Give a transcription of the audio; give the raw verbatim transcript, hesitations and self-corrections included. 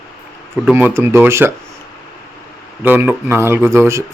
Food మొత్తం దోశ రెండు, నాలుగు దోశ.